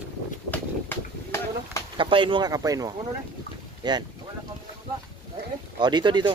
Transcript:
Kapain mo nga, kapain mo. Yan. Oh, dito, dito.